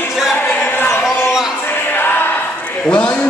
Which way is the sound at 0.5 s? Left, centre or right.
Left.